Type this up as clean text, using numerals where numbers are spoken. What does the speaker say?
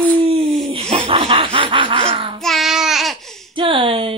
Done.